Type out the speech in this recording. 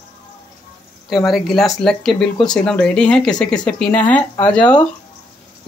तो हमारे गिलास लग के बिल्कुल से एकदम रेडी हैं। किसे किसे पीना है आ जाओ।